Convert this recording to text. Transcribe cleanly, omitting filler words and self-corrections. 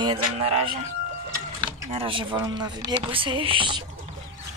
Jedzą na razie. Na razie wolą na wybiegu sobie jeść.